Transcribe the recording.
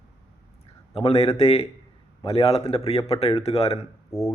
നമ്മൾ നേരത്തെ മലയാളത്തിന്റെ പ്രിയപ്പെട്ട എഴുത്തുകാരൻ ഒ.